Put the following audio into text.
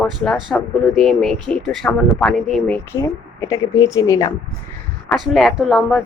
মশলা সবগুলো দিয়ে মেখে একটু সামান্য পানি দিয়ে মেখে এটাকে ভেজে নিলাম। আসলে এত লম্বা।